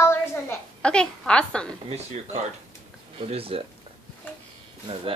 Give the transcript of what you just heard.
In it. Okay, awesome. Let me see your card. What is it? No, that.